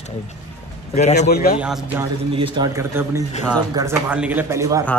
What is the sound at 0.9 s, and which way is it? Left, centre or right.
Speech, left.